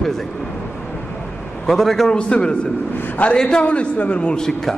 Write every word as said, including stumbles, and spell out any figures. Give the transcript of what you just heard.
হয়ে যায়। কথাটা কেমন বুঝতে পেরেছেন? আর এটা হলো ইসলামের মূল শিক্ষা।